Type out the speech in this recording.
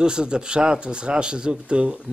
דאס איז דער פשט וואס רש"י זאגט דא.